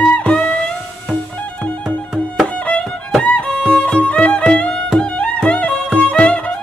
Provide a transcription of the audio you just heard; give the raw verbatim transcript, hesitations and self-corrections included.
(no speech)